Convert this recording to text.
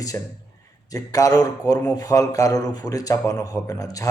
যে কারোর কর্মফল কারোর উপরে চাপানো হবে না।